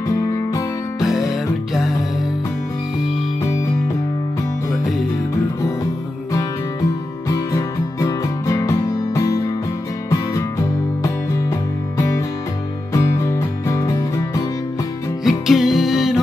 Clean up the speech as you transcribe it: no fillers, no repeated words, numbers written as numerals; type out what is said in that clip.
A paradise for everyone. It can